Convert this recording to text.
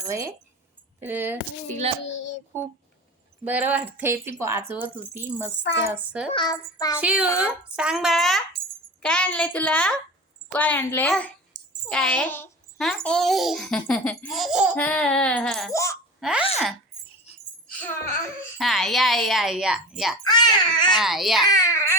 वय तर तिला खूप बरं वाटतंय, ती वाजवत होती मस्त असं. शिव, सांग बाळा, काय आणलंय तुला? काय आणलंय? काय? हा हा हा हा हा, या या या या, हा या.